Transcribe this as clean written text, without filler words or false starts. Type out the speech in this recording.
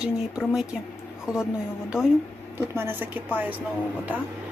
І промиті холодною водою. Тут в мене закипає знову вода.